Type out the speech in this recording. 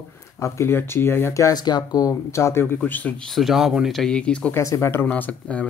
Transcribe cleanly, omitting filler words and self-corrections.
आपके लिए अच्छी है, या क्या इसके आपको चाहते हो कि कुछ सुझाव होने चाहिए कि इसको कैसे बेटर बना